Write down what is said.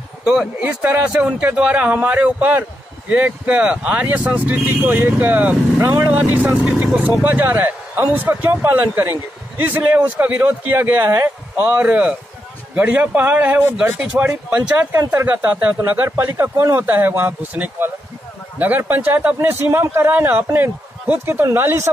तो इस तरह से उनके द्वारा हमारे ऊपर एक आर्य संस्कृति को, एक ब्राह्मणवादी संस्कृति को सौंपा जा रहा है। हम उसका क्यों पालन करेंगे, इसलिए उसका विरोध किया गया है। और गढ़िया पहाड़ है वो गढ़ पिछवाड़ी पंचायत के अंतर्गत आता है, तो नगर पालिका कौन होता है वहाँ घुसने वाला? नगर पंचायत अपने सीमा में कराए ना, अपने खुद की तो नाली।